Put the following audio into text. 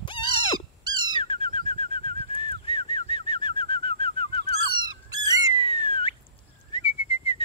(no speech)